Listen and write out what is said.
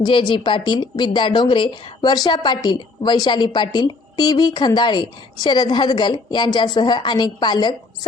जे. जी. पाटील, विद्या डोंगरे, वर्षा Patil, Vaishali Patil, TV Khandale, Sharad Hadgal यांच्यासह अनेक पालक.